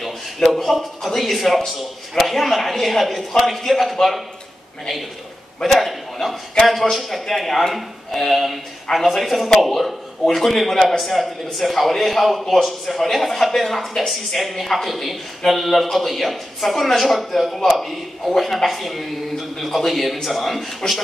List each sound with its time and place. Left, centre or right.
0.0 s a man's voice: centre
5.6 s a man's voice: centre
20.8 s a man's voice: left